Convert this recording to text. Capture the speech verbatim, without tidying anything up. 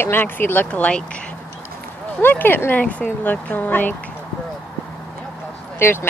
At Maxie look alike. Look at Maxie look alike. There's